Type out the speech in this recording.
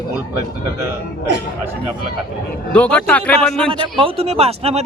मोल प्रयत्न करेल अशी मी आपल्याला खात्री देतो. दोघं ठाकरे बंधूं भाऊ, तुम्ही भाषणामध्ये.